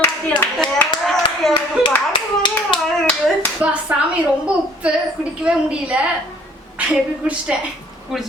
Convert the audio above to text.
சாமி ரொம்ப உப்பு, குடிக்கவே முடியல. எப்படி குடிச்சிட்டேன்.